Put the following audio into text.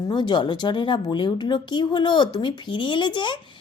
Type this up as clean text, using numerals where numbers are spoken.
অন্য জলচরেরা বলে উঠল, কি হলো, তুমি ফিরে এলে যে?